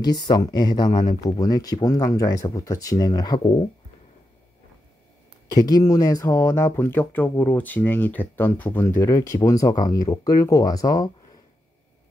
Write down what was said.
기성에 해당하는 부분을 기본 강좌에서부터 진행을 하고, 개기문에서나 본격적으로 진행이 됐던 부분들을 기본서 강의로 끌고 와서.